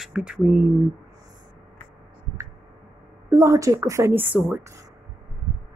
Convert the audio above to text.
Between logic of any sort.